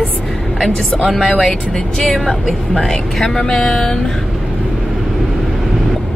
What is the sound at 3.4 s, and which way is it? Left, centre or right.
Speech, centre.